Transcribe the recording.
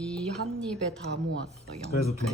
이 한 입에 다 모았어. 그래서 두.